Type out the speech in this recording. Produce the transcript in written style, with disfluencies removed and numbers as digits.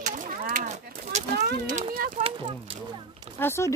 Madonna mia, quanta. Ach so.